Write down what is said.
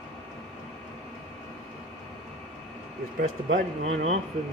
Just press the button on, off, and